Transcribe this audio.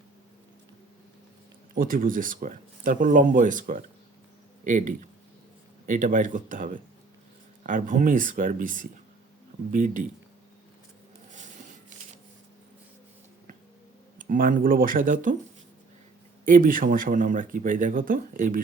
অতিভুজ স্কোয়ার, তারপর লম্ব স্কোয়ার এডি, এটা বাইর করতে হবে, আর ভূমি square BC, BD. মানগুলো বসায় দাও তো। এবি সমান সমান আমরা কি পাই দেখো তো, এবি।